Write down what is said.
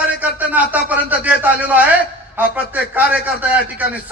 कार्यकर्त्यांना आतापर्यंत देत आलेलो आहे. हा प्रत्येक कार्यकर्ता या ठिकाणी.